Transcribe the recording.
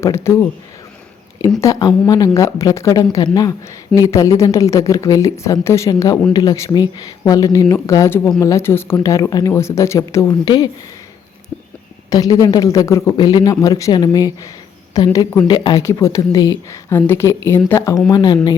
పడుతూ, ఇంత అవమానంగా బ్రతకడం కన్నా నీ తల్లిదండ్రుల దగ్గరికి వెళ్ళి సంతోషంగా ఉండు లక్ష్మి, వాళ్ళు నిన్ను గాజు బొమ్మలా చూసుకుంటారు అని వసుధ చెప్తూ ఉంటే తల్లిదండ్రుల దగ్గరకు వెళ్ళిన మరుక్షణమే తండ్రి గుండె ఆగిపోతుంది. అందుకే ఎంత అవమానాన్ని.